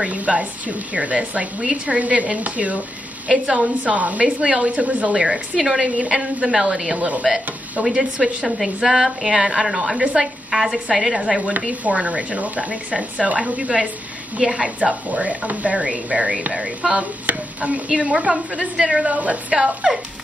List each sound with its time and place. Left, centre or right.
0.0 s a woman's voice: right
3.3 s a woman's voice: centre
3.8 s a woman's voice: right
4.4 s a woman's voice: centre
5.1 s a woman's voice: centre
5.9 s a woman's voice: right
7.0 s a woman's voice: right
7.8 s a woman's voice: centre
11.8 s a woman's voice: right
16.9 s a woman's voice: right
18.8 s a woman's voice: centre
19.0 s a woman's voice: right